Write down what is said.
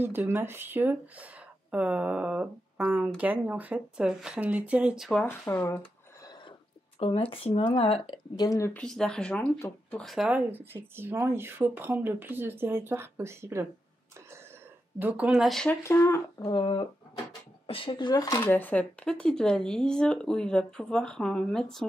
De mafieux gagnent en fait, prennent les territoires au maximum, gagnent le plus d'argent. Donc pour ça, effectivement, il faut prendre le plus de territoires possible. Donc on a chacun, chaque joueur, il a sa petite valise où il va pouvoir mettre son